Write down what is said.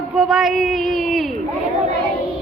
बाई.